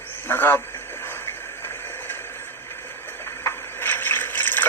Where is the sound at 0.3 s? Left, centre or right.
Left.